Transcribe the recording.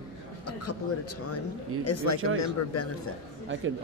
A couple at a time as like a member benefit. I could.